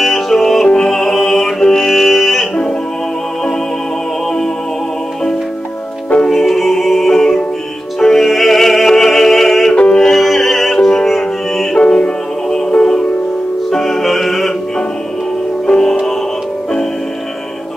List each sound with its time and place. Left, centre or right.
0.0 s music: centre
1.6 s music: centre
1.9 s music: centre
6.3 s music: centre
9.8 s music: left
10.0 s music: centre
11.8 s music: left
13.7 s music: centre
15.7 s music: left